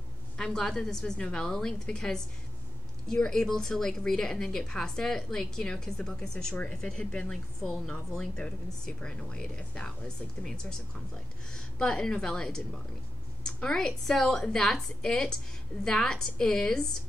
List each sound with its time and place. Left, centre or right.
0.4 s a woman's voice: centre